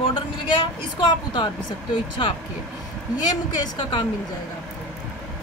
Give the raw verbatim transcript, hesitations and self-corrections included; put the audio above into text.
Border मिल गया, इसको आप उतार भी सकते हो, इच्छा आपकी है। ये मुकेश का काम मिल जाएगा आपको।